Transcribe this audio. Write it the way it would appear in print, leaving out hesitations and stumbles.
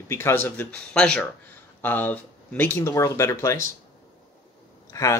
Because of the pleasure of making the world a better place, has.